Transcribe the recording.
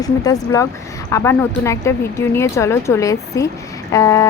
Susmita's blog. আবার নতুন একটা ভিডিও নিয়ে চলে এসেছি।